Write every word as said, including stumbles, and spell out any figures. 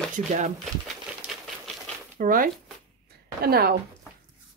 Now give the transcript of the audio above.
Too damp. Alright, and now.